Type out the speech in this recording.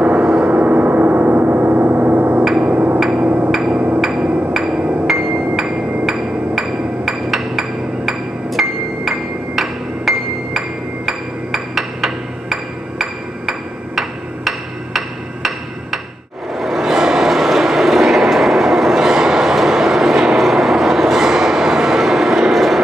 (no speech)